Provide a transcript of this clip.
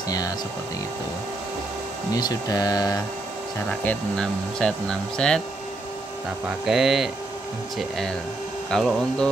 Seperti itu. Ini sudah saya rakit 6 set 6 set, kita pakai MJL. Kalau untuk